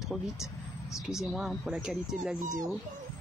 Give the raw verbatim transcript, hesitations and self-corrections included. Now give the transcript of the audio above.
Trop vite. Excusez-moi hein, pour la qualité de la vidéo.